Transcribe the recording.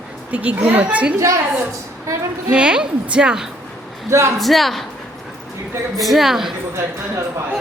তুই কি ঘুমাচ্ছিলি? হ্যাঁ, যা যা যা।